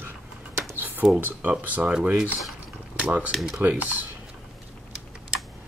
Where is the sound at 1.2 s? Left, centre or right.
Right.